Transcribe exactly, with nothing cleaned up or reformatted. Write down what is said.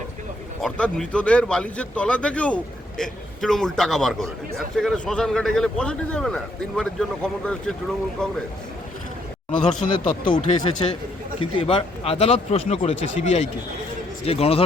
অর্থাৎ মৃতদেহের বালিশের তলা থেকেও এ, তৃণমূল টাকা বার করে নেবে। আর সেখানে শ্মশান ঘাটে গেলে পয়সাটি যাবে না। তিনবারের জন্য ক্ষমতা এসছে তৃণমূল কংগ্রেস। গণধর্ষণের তত্ত্ব উঠে এসেছে, কিন্তু এবার আদালত প্রশ্ন করেছে সিবিআইকে যে গণধর্ষণ।